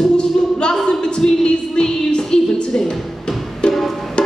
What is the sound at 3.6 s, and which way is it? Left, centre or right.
Music, left.